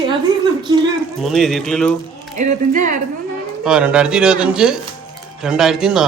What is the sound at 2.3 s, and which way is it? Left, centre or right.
Speech, right.